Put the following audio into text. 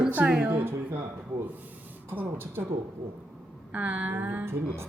지금 이게 저희가 뭐 카탈로그 책자도 없고 아. 저희는 다.